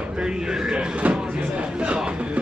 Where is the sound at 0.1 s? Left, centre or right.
Centre.